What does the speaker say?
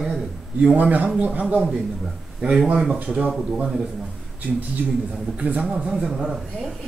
해야 돼. 이 용암이 한가운데 있는 거야. 내가 용암이 막 젖어갖고 녹아내려서 막 지금 뒤지고 있는 상황, 뭐 그런 상상을 하라고. 네?